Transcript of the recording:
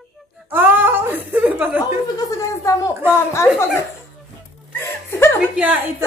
Oh! Oh, because guys that mukbang. I forgot. We can't eat.